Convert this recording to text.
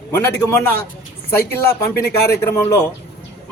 మొన్నటికి మొన్న సైకిళ్ల పంపిణీ కార్యక్రమంలో.